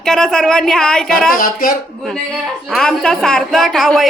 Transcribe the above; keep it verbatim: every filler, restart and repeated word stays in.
करा सर्वांनी, हाय करा. हात कर. हा आमचा सार्थक, हा.